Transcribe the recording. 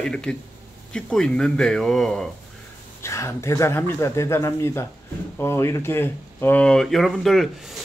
이렇게 찍고 있는데요. 참 대단합니다. 대단합니다. 이렇게 여러분들.